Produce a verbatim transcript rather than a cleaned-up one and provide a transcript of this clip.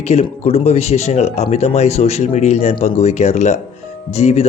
ഒരിക്കലും കുടുംബവിശേഷങ്ങൾ അമിതമായി സോഷ്യൽ മീഡിയയിൽ ഞാൻ പങ്കുവയ്ക്കാറില്ല. ജീവിതം.